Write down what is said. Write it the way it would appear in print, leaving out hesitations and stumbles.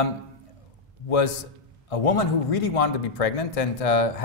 Was a woman who really wanted to be pregnant and